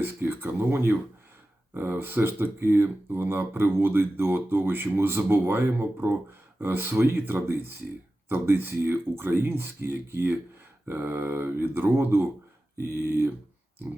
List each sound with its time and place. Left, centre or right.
0.0 s speech: right